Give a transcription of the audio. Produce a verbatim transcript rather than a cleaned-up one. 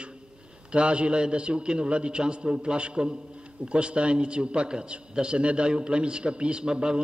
Tražila je da se ukinu vladičanstva u Plaškom, u Kostajnici, u Pakracu, da se ne daju plemenska pisma.